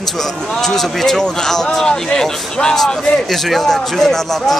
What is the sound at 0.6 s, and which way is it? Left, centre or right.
A man's voice, centre.